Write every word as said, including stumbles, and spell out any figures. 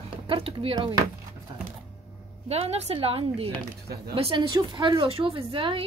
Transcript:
فكرته كبير قوي. ده نفس اللي عندي. إزاي بيتفتح ده؟ بس أنا شوف حلو، شوف إزاي.